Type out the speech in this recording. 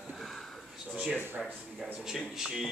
So she hasn't practiced with you guys or anything? She.